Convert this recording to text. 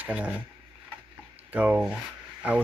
Gonna go. I